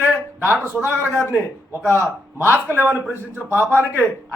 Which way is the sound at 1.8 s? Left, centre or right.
Right.